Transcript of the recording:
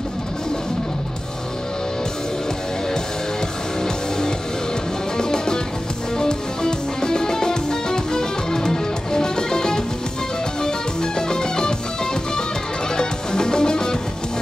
(no speech)